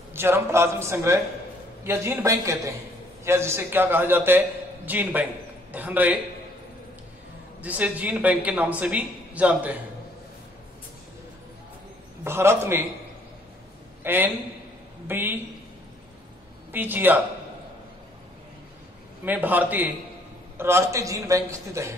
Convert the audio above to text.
Germ plasm संग्रह या gene bank कहते हैं, या जिसे क्या कहा जाता है, जीन बैंक। ध्यान रहे, जिसे जीन बैंक के नाम से भी जानते हैं। भारत में NBPGR में भारतीय राष्ट्रीय जीन बैंक स्थित है।